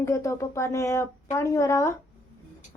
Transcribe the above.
ગયો તો પપ્પાને પાણી વરાવા.